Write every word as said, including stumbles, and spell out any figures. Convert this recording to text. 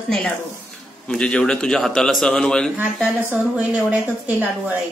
नाही लाडू. म्हणजे जेवढ्या तुझ्या हाताला सहन होईल. हाताला सहन होईल एवढ्यातच ते लाडू वळायचे.